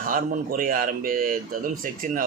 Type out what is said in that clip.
Hormone குறைய ஆரம்பித்ததும் செக்ஸின்.